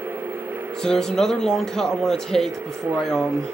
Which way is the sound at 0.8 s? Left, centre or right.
Centre.